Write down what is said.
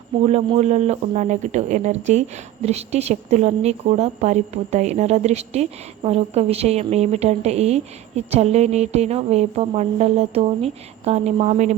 మూల మూలల్లో ఉన్న నెగిటివ్ ఎనర్జీ, దృష్టి శక్తులన్నీ కూడా పారిపోతాయి. నరదృష్టి. మరొక విషయం ఏమిటంటే ఈ చల్లే నీటిలో వేప మండలతోని కానీ మామిడి.